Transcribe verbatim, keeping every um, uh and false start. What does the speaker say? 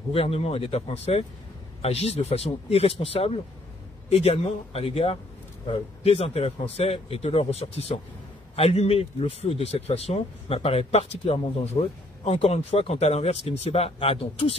Gouvernement et l'État français agissent de façon irresponsable également à l'égard euh, des intérêts français et de leurs ressortissants. Allumer le feu de cette façon m'apparaît particulièrement dangereux. Encore une fois, quand à l'inverse, Kémi Séba a dans tous ses